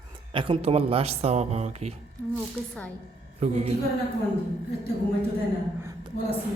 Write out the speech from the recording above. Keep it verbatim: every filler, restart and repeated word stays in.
এখন তোমার লাশ চাওয়া পাওয়া কি? আমি ওকে চাই। রোগীকে কি করে না কোন একটা ঘুমাইতে দেয় না বলাছি।